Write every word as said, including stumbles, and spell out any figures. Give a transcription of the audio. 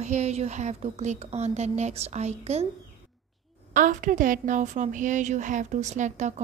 Here you have to click on the next icon. After that, now from here you have to select the